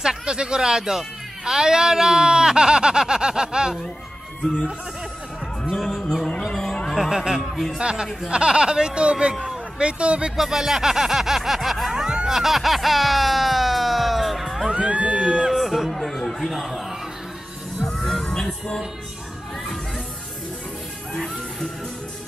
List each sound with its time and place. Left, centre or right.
0.0 s speech: centre
5.7 s speech: centre
6.5 s a sound: centre
6.9 s speech: centre
7.4 s speech: centre
7.7 s a man's voice: centre
10.3 s speech: centre
12.1 s music: centre
12.4 s music: centre
14.7 s a sound: right
15.5 s chatter: centre
16.5 s music: centre
17.8 s music: centre
21.1 s music: centre